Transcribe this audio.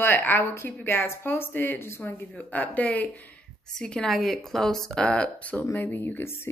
But I will keep you guys posted. Just want to give you an update. See, can I get close up so maybe you can see.